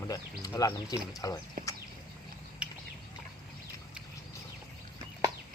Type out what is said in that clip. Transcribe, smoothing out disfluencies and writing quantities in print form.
มันด้วยแล้วราดน้ำจิ้มอร่อย